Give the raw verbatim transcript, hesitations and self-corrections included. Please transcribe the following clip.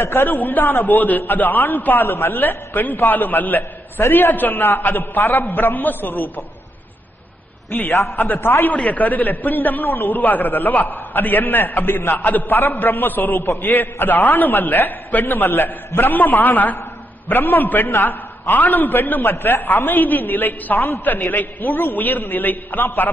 கரு உண்டான போது அது ஆண் பாலும் அல்ல பெண் பாலும் அல்ல. சரியா சொன்னா அது பரபிரம்ம சொரூபம் இல்லையா? அந்த தாயுடைய கருவில பிண்டம்னு ஒண்ணு உருவாகிறது அல்லவா? அது என்ன அப்படின்னா அது பரபிரம்ம சொரூபம். ஏன் அது ஆணும் அல்ல பெண்ணும் அல்ல. பிரம்மம் ஆனா பிரம்மம் பெண்ணா, ஆணும் பெண்ணும் மற்ற அமைதி நிலை, சாந்த நிலை, முழு உயிர் நிலை, அதான் பர.